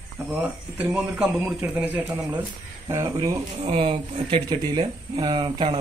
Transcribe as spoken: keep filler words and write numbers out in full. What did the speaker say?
അപ്പോൾ ഇത്രയും പോകുന്നൊരു കമ്പ് മുറിച്ചെടുത്തതിന് ശേഷം നമ്മൾ ഒരു ചെടിച്ചട്ടിയിൽ ചാണകം.